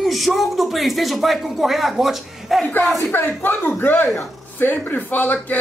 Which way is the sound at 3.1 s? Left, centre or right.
Left.